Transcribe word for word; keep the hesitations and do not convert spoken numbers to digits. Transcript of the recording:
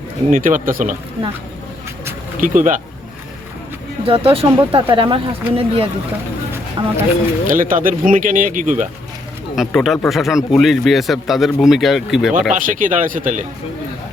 নিতে পারতেছো না? না। কি কইবা? যত সম্ভব তাড়াতাড়ি আমার হাজবেন্ডে দিয়ে দিত আমার কাছে। তাহলে তাদের ভূমিকা নিয়ে কি কইবা? টোটাল প্রশাসন, পুলিশ, বিএসএফ, তাদের ভূমিকা কি ব্যাপার আছে? তোমার পাশে কি দাঁড়াইছে তাহলে?